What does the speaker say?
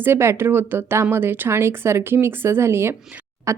जे बॅटर होतं त्यामध्ये छान एकसारखी मिक्स झाली आहे.